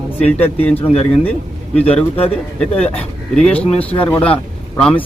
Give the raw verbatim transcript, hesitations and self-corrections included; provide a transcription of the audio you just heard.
Silt అది తీయించడం జరిగింది. ఇది జరుగుతుంది. అయితే ఇరిగేషన్ మినిస్టర్ గారు కూడా ప్రామిస్.